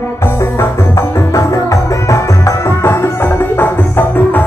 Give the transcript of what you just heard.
Raga piro nangis serius.